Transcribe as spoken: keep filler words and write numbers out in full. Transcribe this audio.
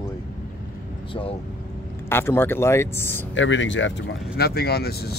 So aftermarket lights. Everything's aftermarket. Nothing on this is.